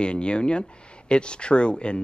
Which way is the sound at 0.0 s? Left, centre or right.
Left.